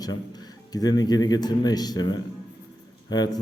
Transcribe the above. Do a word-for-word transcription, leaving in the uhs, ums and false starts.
Gideni geri getirme işlemi hayatın